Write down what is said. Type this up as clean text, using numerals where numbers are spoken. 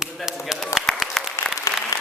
Put that together.